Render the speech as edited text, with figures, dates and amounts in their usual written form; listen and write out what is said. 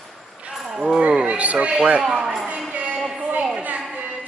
Ooh, so quick. So close.